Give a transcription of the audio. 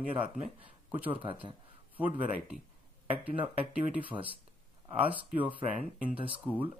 रात में कुछ और खाते हैं। Food variety. Activity first, ask your friend in the school.